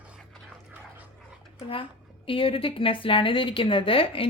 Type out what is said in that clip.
ഈ ഒരു തിക്നെസ്സിലാണ് ഇതിരിക്കുന്നത്.